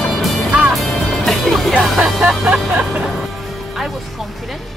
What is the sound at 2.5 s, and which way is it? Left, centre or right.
Music, right.